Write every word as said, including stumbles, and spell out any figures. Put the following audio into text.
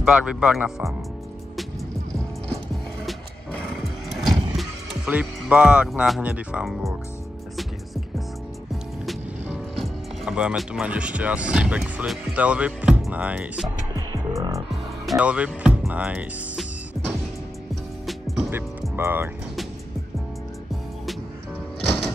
Bar, whip bar na fun. Flip bar na hnedý funbox. Hezký, hezký, hezký. A budeme tu mať ešte asi backflip, tail whip, nice. Tail whip, nice. Whip bar.